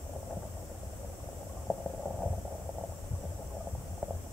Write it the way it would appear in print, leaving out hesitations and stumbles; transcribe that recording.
(no speech)